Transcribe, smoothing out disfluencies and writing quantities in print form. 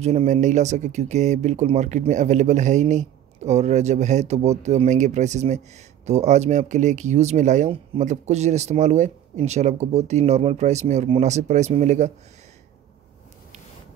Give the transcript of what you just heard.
जो ना मैं नहीं ला सका क्योंकि बिल्कुल मार्केट में अवेलेबल है ही नहीं, और जब है तो बहुत महंगे प्राइसेस में। तो आज मैं आपके लिए एक यूज़ में लाया हूँ, मतलब कुछ दिन इस्तेमाल हुए, इंशाल्लाह आपको बहुत ही नॉर्मल प्राइस में और मुनासिब प्राइस में मिलेगा।